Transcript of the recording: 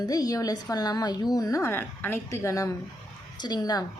ஏவை லெஸ் பண்ணலாமா? யூன்னா அனைத்து கணம், சரிங்களா?